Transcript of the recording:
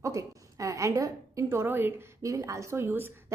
Okay, and in toroid we will also use the